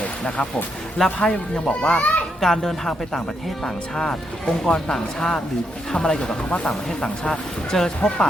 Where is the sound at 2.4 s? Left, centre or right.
Centre.